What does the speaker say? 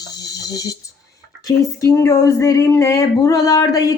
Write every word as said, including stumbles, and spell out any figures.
Keskin gözlerimle buralarda.